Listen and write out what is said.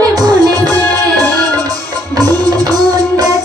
বনেতে দিনক্ষণ।